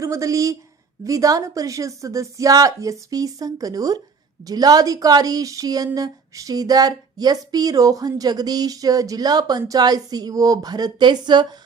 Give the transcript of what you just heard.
ಕಾರ್ಯಕ್ರಮದಲ್ಲಿ ವಿಧಾನ ಪರಿಷತ್ ಸದಸ್ಯ ಎಸ್ವಿ ಸಂಕನೂರ್, ಜಿಲ್ಲಾಧಿಕಾರಿ ಶ್ರೀಯನ್ ಶ್ರೀಧರ್, ಎಸ್ಪಿ ರೋಹನ್ ಜಗದೀಶ್, ಜಿಲ್ಲಾ ಪಂಚಾಯತ್ ಸಿಇಒ ಭರತ್ ಎಸ್.